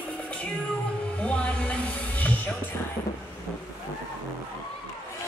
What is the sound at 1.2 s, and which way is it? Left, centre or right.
Music, centre.